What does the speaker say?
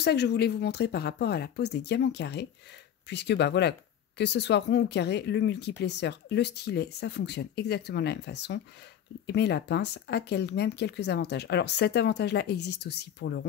Ça que je voulais vous montrer par rapport à la pose des diamants carrés, puisque bah voilà, que ce soit rond ou carré, le multiplesseur, le stylet, ça fonctionne exactement de la même façon, mais la pince a quand même quelques avantages. Alors cet avantage-là existe aussi pour le rond.